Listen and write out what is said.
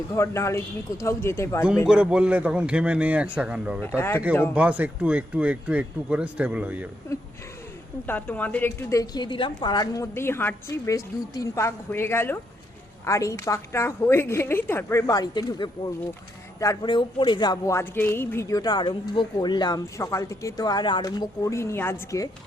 ঘর, নাহলে তুমি কোথাও যেতে পারবে না। দুম করে বললে তখন ঘেমে নিয়ে এক সেকেন্ড হবে, তার থেকে অভ্যাস একটু একটু একটু একটু করে স্টেবল হয়ে যাবে। তা তোমাদের একটু দেখিয়ে দিলাম, পাড়ার মধ্যেই হাঁটছি, বেশ 2-3 পাক হয়ে গেল। আর এই পাকটা হয়ে গেলেই তারপরে বাড়িতে ঢুকে পড়বো, তারপরে ওপরে যাব। আজকে এই ভিডিওটা আরম্ভ করলাম, সকাল থেকে তো আর আরম্ভ করিনি আজকে।